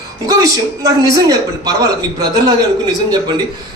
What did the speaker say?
ఇంకో విషయం, నాకు నిజం చెప్పండి, పర్వాలేదు, మీ బ్రదర్ లాగా అనుకుని నిజం చెప్పండి.